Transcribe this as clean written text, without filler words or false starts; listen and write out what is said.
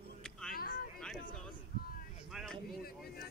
1. Nein, ist raus. Meiner.